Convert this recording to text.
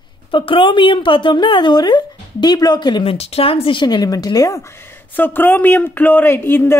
இப்போ குரோமியம் பார்த்தோம்னா அது ஒரு D block element, transition element இல்லையா? So chromium chloride, இந்த